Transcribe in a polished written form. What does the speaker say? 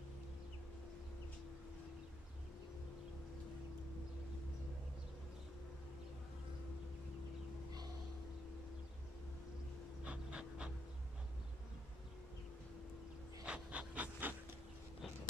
(no speech)